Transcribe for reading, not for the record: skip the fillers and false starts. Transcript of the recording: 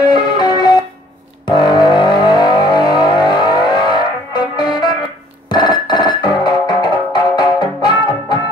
(no speech)